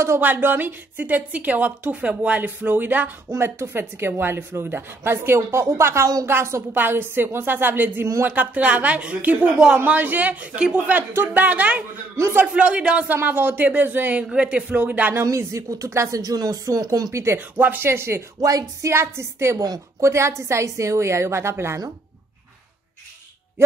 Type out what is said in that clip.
Kote ou pral dòmi, si te tikè wap tou fè pou ale Florida, ou mèt tou fè tikè pou ale Florida. Paske ou pa ka yon gason pou parese konsa, sa vle di mwen kap travay, ki pou ba w manje, ki pou fè tout bagay. M sot Florida ansanm avè w, ou te bezwen rete Florida nan mizik ou tout lasent jounen w sou yon konpitè, wap chèche, way si atis te bon, kote atis ayisyen yo ye a, yo pa tap la non.